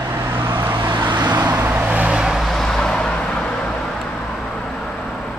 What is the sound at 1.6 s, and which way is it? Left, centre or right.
Vehicle, centre.